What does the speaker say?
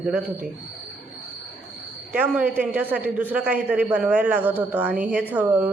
बिघडत होती. त्यामुळे त्यांच्यासाठी दुसरं काहीतरी बनवायला लागत होतं आणि हेच हळूहळू.